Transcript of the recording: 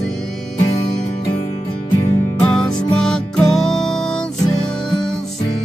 As my conscience.